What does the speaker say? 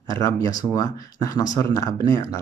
الرب يسوع نحن صرنا أبناء.